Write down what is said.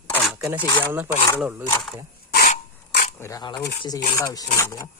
നമുക്ക് തന്നെ ചെയ്യാവുന്ന പണികളുള്ളൂ ഇതൊക്കെ, ഒരാളെ വിളിച്ച് ചെയ്യേണ്ട ആവശ്യമില്ല.